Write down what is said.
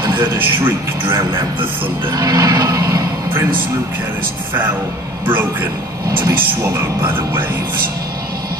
And heard a shriek drown out the thunder. Prince Lucaris fell, broken, to be swallowed by the waves.